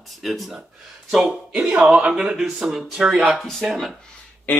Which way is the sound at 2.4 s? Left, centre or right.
Centre.